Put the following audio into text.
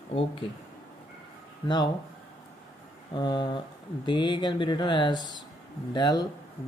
Okay, now they can be written as del.